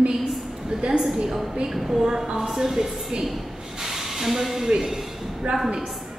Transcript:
Means the density of big pore on surface skin. Number 3, roughness.